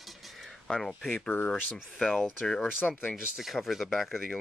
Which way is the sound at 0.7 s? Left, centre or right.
Centre.